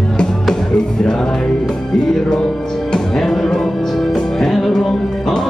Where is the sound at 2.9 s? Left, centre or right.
Centre.